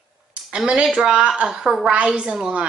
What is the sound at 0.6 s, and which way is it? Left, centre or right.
Speech, centre.